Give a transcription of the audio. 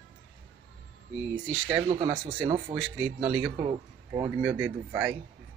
E se inscreve no canal se você não for inscrito, não liga por onde meu dedo vai.